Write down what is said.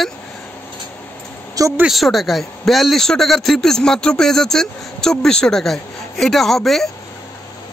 2400 টাকায়। 4200 টাকার three piece মাত্র পেয়ে যাচ্ছেন 2400 টাকায়। এটা হবে।